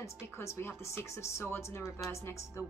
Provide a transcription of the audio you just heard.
It's because we have the Six of Swords in the reverse next to the